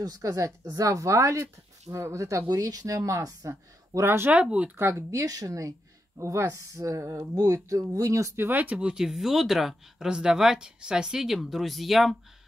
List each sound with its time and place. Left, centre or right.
0.0 s speech: right
2.4 s speech: right
4.0 s speech: right
4.3 s speech: centre
4.7 s speech: right
5.1 s speech: right
8.4 s speech: right; by 12.2 s centre